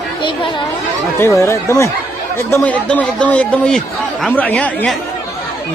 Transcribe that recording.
त्यही भएर एकदमै एकदमै एकदमै एकदमै एकदमै हाम्रो यहाँ।